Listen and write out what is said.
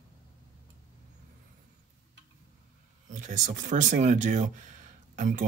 Okay, so first thing I'm going to do, I'm going